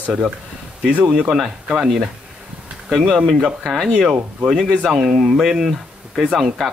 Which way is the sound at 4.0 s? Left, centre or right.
Centre.